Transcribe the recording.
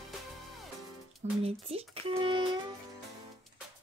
Omlețică!